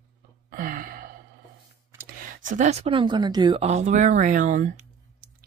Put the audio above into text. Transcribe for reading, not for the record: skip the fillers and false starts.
So that's what I'm going to do all the way around.